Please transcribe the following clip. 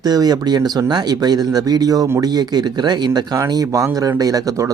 தேவை அப்படின்னு சொன்னால் இப்போ இதில் இந்த வீடியோ முடியக்க இருக்கிற இந்த காணியை வாங்குற இலக்கத்தோட.